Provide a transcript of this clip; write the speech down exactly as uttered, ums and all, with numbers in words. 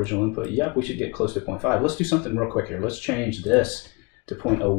Original input. Yep, we should get close to zero point five. Let's do something real quick here. Let's change this to zero point zero.